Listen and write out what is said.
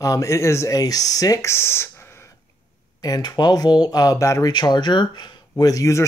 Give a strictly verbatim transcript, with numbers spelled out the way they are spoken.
Um, it is a six and twelve volt uh, battery charger with user